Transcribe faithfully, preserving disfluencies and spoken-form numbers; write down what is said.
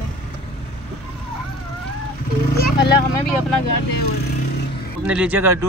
अल्लाह हमें भी अपना घर दे। अपने लिए जगह।